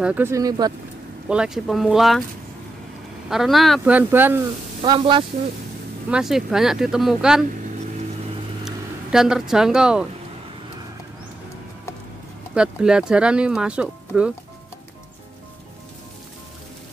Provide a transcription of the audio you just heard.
Bagus ini buat koleksi pemula, karena bahan-bahan ramplas masih banyak ditemukan dan terjangkau. Buat belajaran nih masuk, bro.